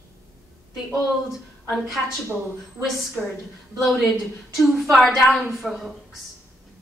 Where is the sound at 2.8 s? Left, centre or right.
Centre.